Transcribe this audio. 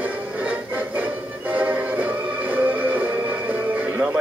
На.